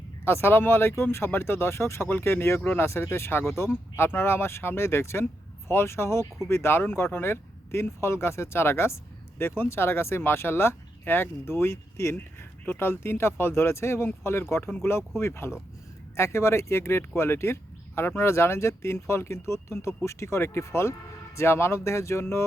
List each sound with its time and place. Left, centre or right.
0.3 s speech: left